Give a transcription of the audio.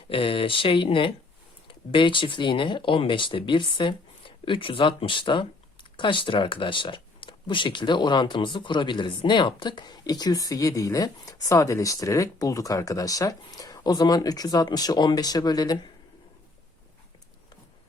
Şey ne? B çiftliğine 15'te 1 ise 360'da kaçtır arkadaşlar? Bu şekilde orantımızı kurabiliriz. Ne yaptık? 2 üssü 7 ile sadeleştirerek bulduk arkadaşlar. O zaman 360'ı 15'e bölelim.